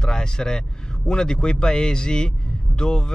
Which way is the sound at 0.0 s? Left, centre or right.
Centre.